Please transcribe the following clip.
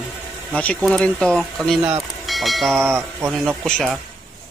Na-check ko na rin to kanina pagka on and off ko siya.